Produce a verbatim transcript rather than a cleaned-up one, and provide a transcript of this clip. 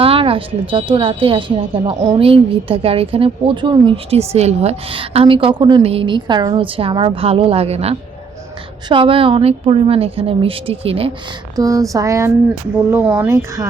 আসলে যত রাতে আসি না কেন অনেক ভিড় থাকে। আর এখানে প্রচুর মিষ্টি সেল হয়। আমি কখনো নেইনি, কারণ হচ্ছে আমার ভালো লাগে না। সবাই অনেক পরিমাণ এখানে মিষ্টি কিনে। তো জায়ান বলল অনেক।